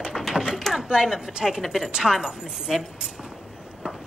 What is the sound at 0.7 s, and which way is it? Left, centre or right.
A woman's voice, centre.